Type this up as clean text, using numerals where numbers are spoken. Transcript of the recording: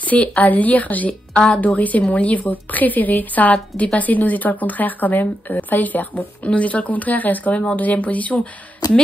C'est à lire, j'ai adoré, c'est mon livre préféré. Ça a dépassé Nos étoiles contraires quand même, fallait le faire. Bon, Nos étoiles contraires restent quand même en deuxième position, mais